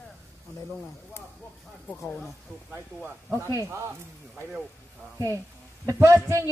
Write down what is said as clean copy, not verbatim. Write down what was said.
เอาไหนลงนะพวกเขานะ Okay. ไปเร็ว Okay. The first thing.